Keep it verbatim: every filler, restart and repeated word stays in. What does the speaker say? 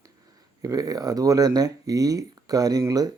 ഇവ അതുപോലെ തന്നെ ഈ കാര്യങ്ങൾ.